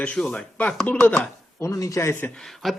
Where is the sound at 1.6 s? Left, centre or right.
Left.